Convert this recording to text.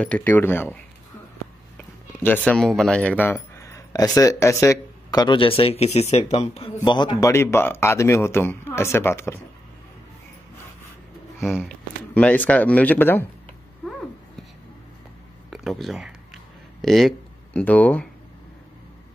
Attitude में आओ, जैसे मुंह बनाइए एकदम ऐसे ऐसे करो जैसे किसी से एकदम बहुत बड़ी आदमी हो तुम, ऐसे बात करो। मैं इसका म्यूजिक बजाऊं? रुक जाओ, 1 2।